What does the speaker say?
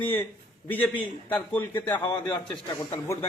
নিয়ে বিজেপি তার কলকাতে হাওয়া দেওয়ার চেষ্টা করে, তার ভোট।